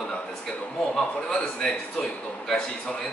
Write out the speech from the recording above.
なんですけども、これはですね、実を言うと昔その